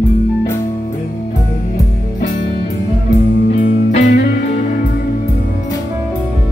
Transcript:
Really paying.